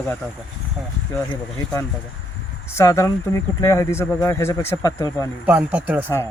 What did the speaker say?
बघा आता बघा. किंवा हे बघा, हे पान बघा. साधारण तुम्ही कुठल्याही हळदीचं बघा, ह्याच्यापेक्षा पातळ पान येईल. पान पातळ असतं. हा.